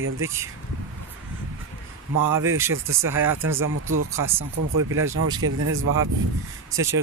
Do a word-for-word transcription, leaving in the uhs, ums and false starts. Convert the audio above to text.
Geldik. Mavi ışıltısı hayatınıza mutluluk katsın. Kumkoy plajına hoş geldiniz. Vahap Seçer.